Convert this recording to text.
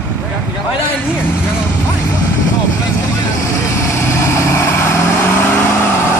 Why not in here? Oh, please.